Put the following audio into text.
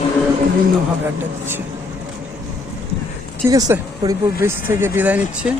বিভিন্নভাবে আড্ডা দিচ্ছে। ঠিক আছে, হরিপুর ব্রিজ থেকে বিদায় নিচ্ছি।